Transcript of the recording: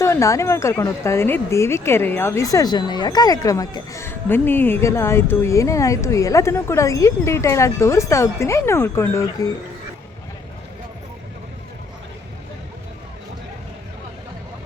ನಾನು ನಿಮ್ಮನ್ನು ಕರ್ಕೊಂಡು ಹೋಗ್ತಾ ಇದ್ದೀನಿ ದೇವಿಕೆರೆಯ ವಿಸರ್ಜನೆಯ ಕಾರ್ಯಕ್ರಮಕ್ಕೆ. ಬನ್ನಿ, ಹೇಗೆಲ್ಲ ಆಯಿತು, ಏನೇನಾಯಿತು ಎಲ್ಲದನ್ನು ಕೂಡ ಇನ್ ಡೀಟೇಲ್ ಆಗಿ ತೋರಿಸ್ತಾ ಹೋಗ್ತೀನಿ, ನೋಡ್ಕೊಂಡು ಹೋಗಿ.